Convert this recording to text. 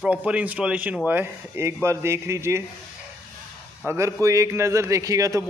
Proper installation हुआ है, एक बार देख लीजिए। अगर कोई एक नज़र देखेगा तो।